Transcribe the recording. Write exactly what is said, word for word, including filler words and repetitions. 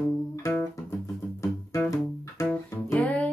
Yeah.